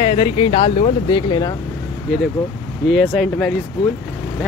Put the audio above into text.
इधर ही कहीं डाल दूंगा तो देख लेना। ये देखो, ये है Saint Mary school.